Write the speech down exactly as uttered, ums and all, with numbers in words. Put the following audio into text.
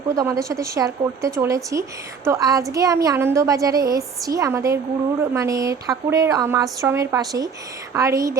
তোমাদের সাথে শেয়ার করতে চলেছি। তো আজকে আমি আনন্দবাজারে এসেছি, আমাদের গুরুর মানে ঠাকুরের আশ্রমের পাশেই। আর এই।